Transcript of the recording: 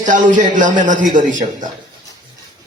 ચાલુ છે એટલે અમે નથી કરી શકતા.